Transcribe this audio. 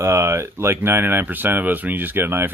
Like 99% of us, when you just get a knife,